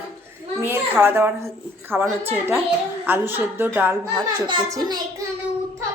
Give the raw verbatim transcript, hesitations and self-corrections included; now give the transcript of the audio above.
মেয়ের খাওয়া দাওয়ার খাবার হচ্ছে এটা, আলু সেদ্ধ, ডাল, ভাত চটকেছি। এখানে।